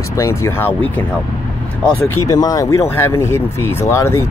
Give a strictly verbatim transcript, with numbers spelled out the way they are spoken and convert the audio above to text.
Explain to you how we can help. Also, keep in mind, we don't have any hidden fees. A lot of the